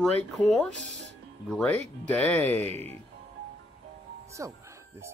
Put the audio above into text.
Great course, great day. So, this